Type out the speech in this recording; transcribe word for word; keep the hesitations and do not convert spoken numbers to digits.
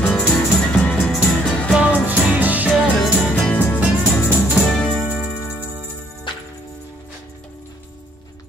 Palm tree shadow.